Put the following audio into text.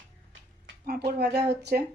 পাঁপড় ভাজা হচ্ছে।